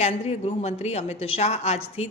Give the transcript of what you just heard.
કેન્દ્રીય ગૃહમંત્રી અમિત શાહ આજથી